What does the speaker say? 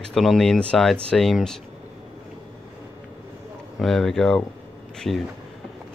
Done on the inside seams. There we go. A few.